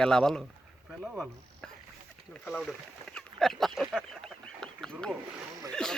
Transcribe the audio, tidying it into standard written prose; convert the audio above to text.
পেলা ভালো। ফেলাও ভালো, ফেলা উঠে। কি ধরবো?